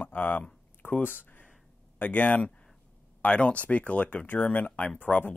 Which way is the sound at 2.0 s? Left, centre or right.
Left.